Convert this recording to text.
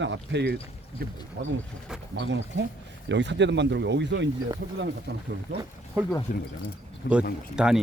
앞에 이렇게 막아놓고 여기 사제단 만들고 여기서 이제 설교단을 갖다 놓고 여기서 설교를 하시는 거잖아요. 설교하는 곳이. 단이.